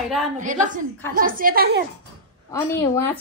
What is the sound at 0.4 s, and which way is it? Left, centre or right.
A woman's voice, right.